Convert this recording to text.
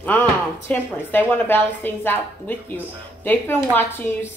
Temperance. They want to balance things out with you. They've been watching you.